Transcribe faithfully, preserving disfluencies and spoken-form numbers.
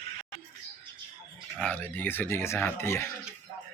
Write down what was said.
আর এদিকে চলে গেছে হাতিয়া।